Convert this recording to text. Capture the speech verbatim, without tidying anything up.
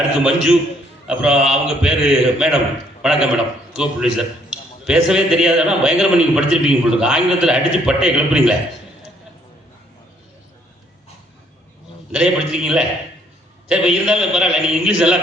அடுத்து மஞ்சு, அப்புறம் அவங்க பேர் மேடம். வணக்கம் madam, co producer. பேசவே தெரியாதுன்னா பயங்கரமாக நீங்கள் படிச்சிருப்பீங்க போல இருக்கு. ஆங்கிலத்தில் அடித்து பட்டையை கிளப்புறீங்களே, நிறைய படிச்சிருக்கீங்களே. சரி, இப்போ இருந்தாலும் பரவாயில்ல, நீங்கள் இங்கிலீஷ் நல்லா.